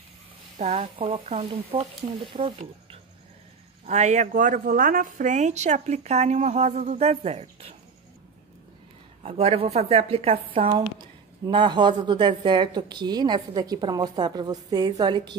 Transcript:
Tá colocando um pouquinho do produto. Aí agora eu vou lá na frente aplicar em uma rosa do deserto. Agora eu vou fazer a aplicação na rosa do deserto aqui, nessa daqui pra mostrar pra vocês. Olha aqui.